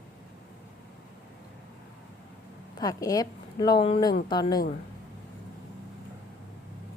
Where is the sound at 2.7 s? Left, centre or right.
Centre.